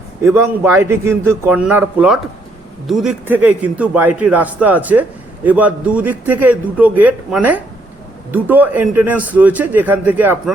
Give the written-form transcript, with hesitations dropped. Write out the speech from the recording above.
এবং বাড়িটি কিন্তু কর্নার প্লট, দুদিক থেকেই কিন্তু বাড়িটির রাস্তা আছে। এবার দুদিক থেকে দুটো গেট, মানে দুটো এন্ট্রেন্স রয়েছে, যেখান থেকে আপনারা।